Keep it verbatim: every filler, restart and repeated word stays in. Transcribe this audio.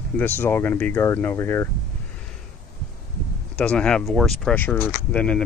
This is all gonna be garden over here. It doesn't have worse pressure than in the